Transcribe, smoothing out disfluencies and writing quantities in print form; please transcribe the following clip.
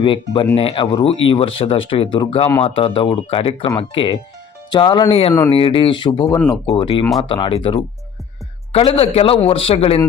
ವಿವೇಕ್ ಬನ್ನೆ ಅವರು ಈ ವರ್ಷದ ಶ್ರೀ ದುರ್ಗಾಮಾತಾ ದೌಡ್ ಕಾರ್ಯಕ್ರಮಕ್ಕೆ ಚಾಲನೆಯನ್ನು ನೀಡಿ ಶುಭವನ್ನು ಕೋರಿ ಮಾತನಾಡಿದರು. ಕಳೆದ ಕೆಲವು ವರ್ಷಗಳಿಂದ.